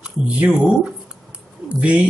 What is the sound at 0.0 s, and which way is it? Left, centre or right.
Speech, centre.